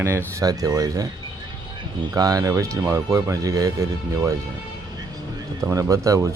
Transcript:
સાથે હોય છે, કાં એને વચલીમાં હોય, કોઈ પણ જગ્યાએ એક રીતની હોય છે. તો તમને બતાવું.